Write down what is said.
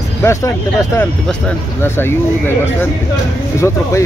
Bastante, bastante, bastante. Las ayudas, bastante. Es otro país.